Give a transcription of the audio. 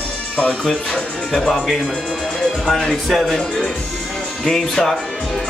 Charlie Clips, Hip Hop Gamer, I-97, GameStop.